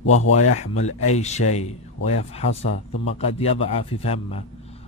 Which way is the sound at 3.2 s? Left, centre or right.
Centre.